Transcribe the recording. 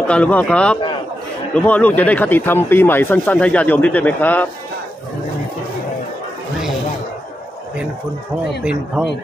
การหลวงพ่อครับ หลวงพ่อลูกจะได้คติธรรมปีใหม่สั้นๆให้ญาติโยมได้ไหมครับ เป็นคุณพ่อเป็นพ่อ